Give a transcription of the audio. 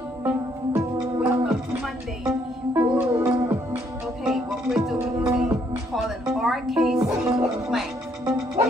Welcome to Monday. Woo. Okay, what we're doing is called an RKC plank.